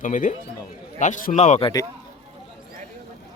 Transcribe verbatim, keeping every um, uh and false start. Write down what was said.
తొమ్మిది లాస్ట్ సున్నా ఒకటి.